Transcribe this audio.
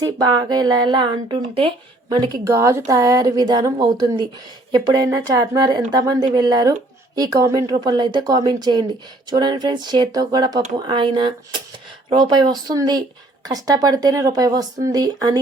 బాగా ఇలా ఇలా అంటుంటే మనకి గాజు తయారీ విధానం అవుతుంది. ఎప్పుడైనా చార్మినార్ ఎంతమంది వెళ్ళారు? ఈ కామెంట్ రూపంలో అయితే కామెంట్ చేయండి. చూడండి ఫ్రెండ్స్, చేత్తో కూడా పాపం ఆయన రూపాయి వస్తుంది, కష్టపడితేనే రూపాయి వస్తుంది అని.